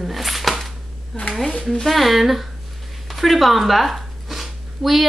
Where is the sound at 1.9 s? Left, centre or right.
Centre.